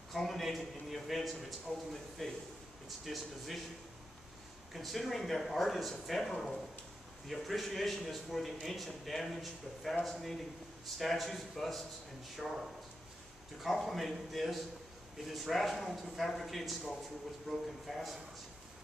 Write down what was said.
Culminating in the events of its ultimate fate, its disposition. Considering that art is ephemeral, the appreciation is for the ancient damaged but fascinating statues, busts, and shards. To complement this, it is rational to fabricate sculpture with broken facets.